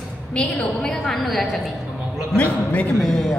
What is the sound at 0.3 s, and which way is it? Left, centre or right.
Speech, centre.